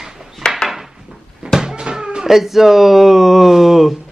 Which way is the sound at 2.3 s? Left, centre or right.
Centre.